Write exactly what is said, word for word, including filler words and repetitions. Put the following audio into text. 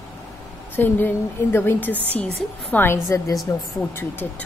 So in, in, in the winter season, he finds that there's no food to eat at.